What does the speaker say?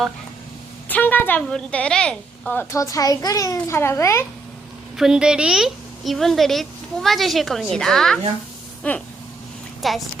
참가자분들은 더 잘 그리는 사람을 이분들이 뽑아주실 겁니다. 심사위원이야? 응. 자,